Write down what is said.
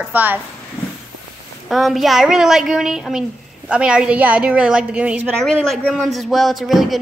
5. But yeah, I really like Goonie. I do really like the Goonies, but I really like Gremlins as well. It's a really good